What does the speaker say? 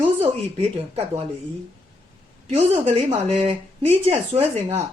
ိုးစုပ်၏ဘေးတွင်ကပ်သွားလေ၏။ပျိုးစုပ်ကလေးမှလည်းနှီးချက်ဆွဲစဉ်က